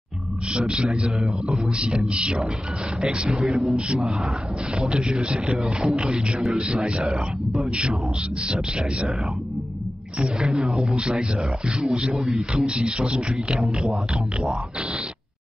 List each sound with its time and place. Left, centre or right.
0.5 s speech: right
2.1 s speech: right
3.6 s speech: centre
5.9 s speech: centre
6.5 s speech: right
6.8 s speech: centre
10.4 s speech: centre
13.6 s speech: centre